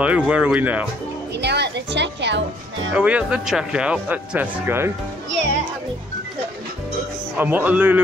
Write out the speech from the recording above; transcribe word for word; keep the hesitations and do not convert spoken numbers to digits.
Hello, where are we now? We're now at the checkout now. Are we at the checkout at Tesco? Yeah, and we put this. And what are Lulu